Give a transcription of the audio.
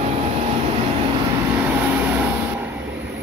(no speech)